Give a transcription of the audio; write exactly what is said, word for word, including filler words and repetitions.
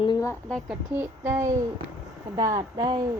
นึ่งละได้กะทิได้ กระดาษได้